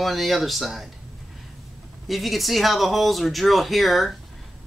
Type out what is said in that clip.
On the other side. If you can see how the holes were drilled here.